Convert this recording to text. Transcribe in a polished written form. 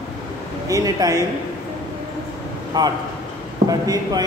In a time 8 13.